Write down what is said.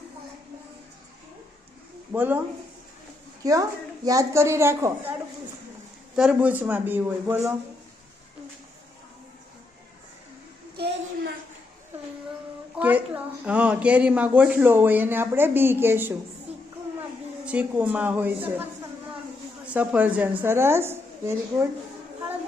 બોલો, કયો? યાદ કરી રાખો. તરબૂચમાં બી હોય. બોલો. કેરીમાં. હા, કેરીમાં ગોઠલો હોય, એને આપણે બી કહેશું. ચીકુમાં હોય છે. સફરજન, સરસ, વેરી ગુડ.